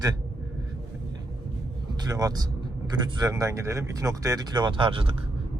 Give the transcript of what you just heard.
Kilowatt brüt üzerinden gidelim. 2.7 kilowatt harcadık.